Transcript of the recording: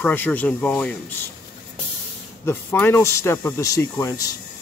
Pressures and volumes. The final step of the sequence